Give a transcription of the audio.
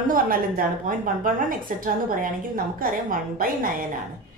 എന്ന് പറഞ്ഞാൽ എന്താണ്? 0.111 എക്സെട്ര എന്ന് പറയുകയാണെങ്കിൽ നമുക്കറിയാം 1/9 ആണ്.